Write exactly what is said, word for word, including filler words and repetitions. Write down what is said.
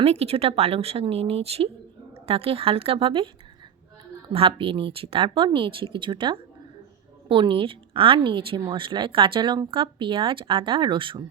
আমি কিছুটা পালং শাক নিয়ে নিয়েছি, তাকে হালকাভাবে ভাপিয়ে নিয়েছি। তারপর নিয়েছি কিছুটা পনির, আর নিয়েছি মশলায় কাঁচা লঙ্কা, পেঁয়াজ, আদা, রসুন।